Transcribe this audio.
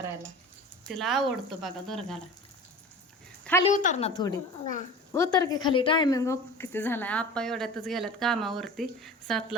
करायला तिला आवडतो बघा दुर्गाला. खाली उतर ना थोडी, उतर की खाली. टायमिंग किती झालाय? आप्पा एवढ्यातच गेल्यात कामावरती 7ला.